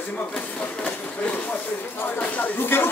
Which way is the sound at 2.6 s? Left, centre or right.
Left.